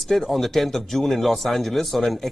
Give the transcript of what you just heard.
On the 10th of June in Los Angeles on an